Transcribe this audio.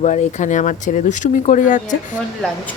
আর এখানে আমার ছেলে দুষ্টুমি করে যাচ্ছে। এখন লাঞ্চ।